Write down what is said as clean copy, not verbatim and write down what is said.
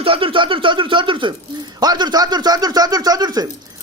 150, 150, 150, 150, 150, 150, 150, 150.